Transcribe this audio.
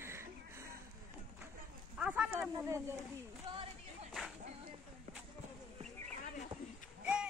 ଆସ।